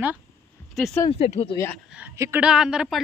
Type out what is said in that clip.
ना ते सनसेट होतो या इकडं अंधार पडला.